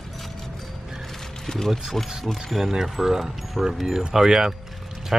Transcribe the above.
Dude, let's get in there for a view. Oh yeah.